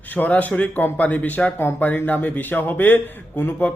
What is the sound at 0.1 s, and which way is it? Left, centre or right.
A man's voice, left.